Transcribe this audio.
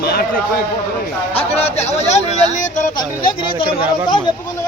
అక్కడ దేవయాని వెళ్ళి తన తండ్రి దగ్గర తన మరంతా చెప్పుకున్న.